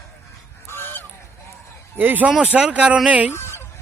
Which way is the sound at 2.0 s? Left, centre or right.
Right.